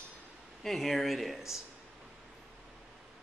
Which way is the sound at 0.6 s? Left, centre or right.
Centre.